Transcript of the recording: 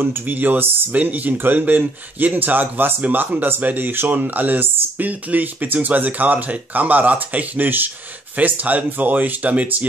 Und Videos, wenn ich in Köln bin. Jeden Tag, was wir machen, das werde ich schon alles bildlich bzw. Kameratechnisch festhalten für euch, damit ihr